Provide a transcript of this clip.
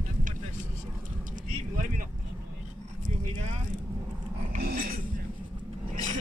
यो होइन।